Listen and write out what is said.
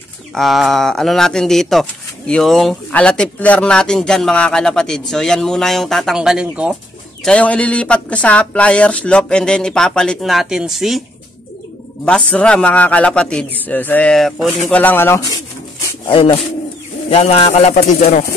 Ano natin dito, yung alatipler natin dyan mga kalapatid. So yan muna yung tatanggalin ko. So yung ililipat ko sa flyer slope and then ipapalit natin si Basra mga kalapatids. So kunin ko lang ano. Ayun o. Yan mga kalapatids ano.